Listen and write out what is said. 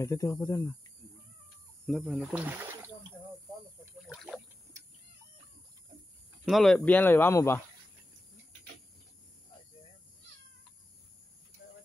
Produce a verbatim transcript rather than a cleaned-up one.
Métete, va paterna. No, pues no te... No, lo, bien lo llevamos, va.